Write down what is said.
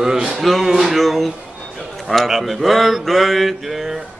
To you. Happy birthday.